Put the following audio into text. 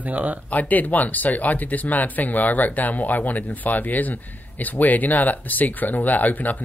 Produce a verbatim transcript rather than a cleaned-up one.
Anything like that? I did once. So I did this mad thing where I wrote down what I wanted in five years, and it's weird, you know that The Secret and all that, open up.